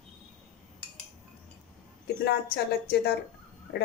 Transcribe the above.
कितना अच्छा लच्छेदार।